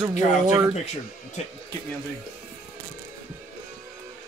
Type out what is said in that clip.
Kyle, take a picture. Get me on video.